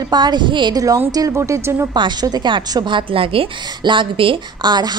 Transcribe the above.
Per head long tail বোটের জন্য 500 থেকে 800 ভাত লাগবে। আর